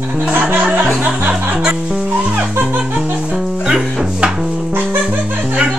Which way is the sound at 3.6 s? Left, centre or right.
Centre.